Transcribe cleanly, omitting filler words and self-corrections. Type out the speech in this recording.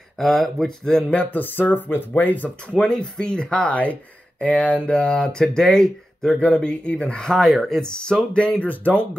Which then met the surf with waves of 20 feet high. And today they're going to be even higher. It's so dangerous. Don't